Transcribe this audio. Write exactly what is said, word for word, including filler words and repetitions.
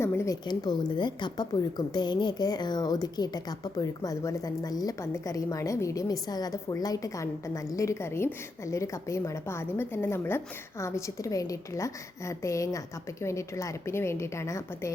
നമ്മൾ വെക്കാൻ പോകുന്നത് കപ്പ പുഴുക്കും, തേങ്ങയൊക്കെ ഒതുക്കിയിട്ട കപ്പ പുഴുക്കും അതുപോലെ തന്നെ നല്ല പന്നിക്കറിയുമാണ്. വീഡിയോ മിസ്സാകാതെ ഫുള്ളായിട്ട് കാണട്ടെ. നല്ലൊരു കറിയും നല്ലൊരു കപ്പയുമാണ്. അപ്പോൾ ആദ്യമേ തന്നെ നമ്മൾ ആവശ്യത്തിന് വേണ്ടിയിട്ടുള്ള തേങ്ങ, കപ്പയ്ക്ക് വേണ്ടിയിട്ടുള്ള അരപ്പിന് വേണ്ടിയിട്ടാണ്. അപ്പോൾ.